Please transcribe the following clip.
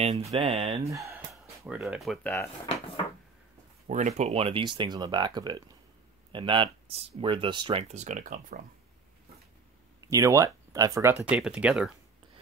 And then, where did I put that? We're going to put one of these things on the back of it. And that's where the strength is going to come from. You know what? I forgot to tape it together.